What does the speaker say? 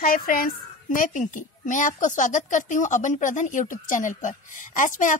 Hi friends, मैं पिंकी, मैं आपको स्वागत करती हूँ अबनी प्रधान यूट्यूब चैनल पर। आज मैं।